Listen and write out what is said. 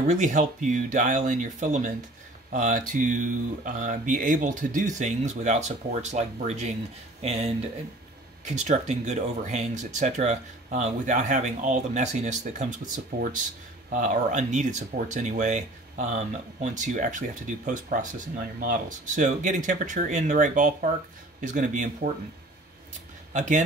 Really help you dial in your filament to be able to do things without supports like bridging and constructing good overhangs, etc., without having all the messiness that comes with supports or unneeded supports anyway, once you actually have to do post-processing on your models. So getting temperature in the right ballpark is going to be important. Again,